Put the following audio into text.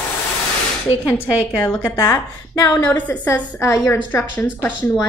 So you can take a look at that. Now notice it says your instructions, question 1.